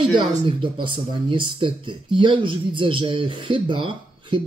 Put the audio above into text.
Idealnych dopasowań, niestety. I ja już widzę, że chyba.